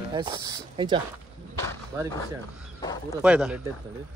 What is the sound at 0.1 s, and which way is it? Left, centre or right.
Speech, centre.